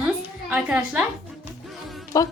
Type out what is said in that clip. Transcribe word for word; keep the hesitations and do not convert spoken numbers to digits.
Arkadaşlar. Bak.